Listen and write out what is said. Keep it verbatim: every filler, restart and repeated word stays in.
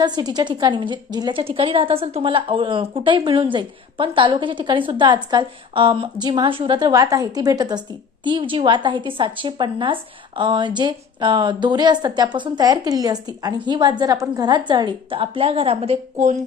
सिटीच्या ठिकाणी म्हणजे जिल्ह्याच्या ठिकाणी राहत असेल तुम्हाला कुठेही मिळून जाईल, पण तालुक्याच्या ठिकाणी सुद्धा आजकाल जी महाशिवरात्र वात आहे ती भेटत असती. ती जी वात आहे ती सातशे पन्नास जे दोरे असतात त्यापासून तयार केलेली असती आणि ही वात जर आपण घरात जाळली तर आपल्या घरामध्ये कोण.